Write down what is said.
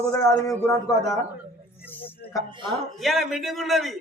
కాదు, మేము గుణంటుకోదా? ఇలా మీటింగ్ ఉన్నది.